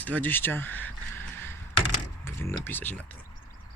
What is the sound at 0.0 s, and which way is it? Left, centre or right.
Speech, centre.